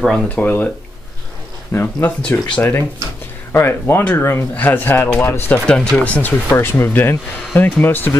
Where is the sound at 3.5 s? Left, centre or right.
Left.